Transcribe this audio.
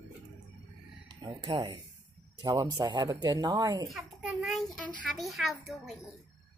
Okay. Tell them, say, have a good night. Have a good night and happy Halloween.